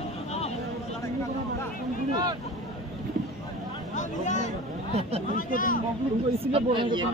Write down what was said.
तुमको इसीलिए बोल रहे हैं।